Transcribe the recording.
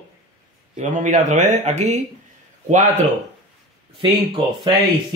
Y vamos a mirar otra vez aquí. 4, 5, 6,